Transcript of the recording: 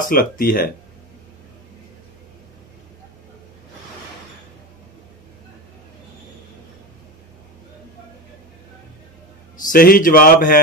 लगती है? सही जवाब है।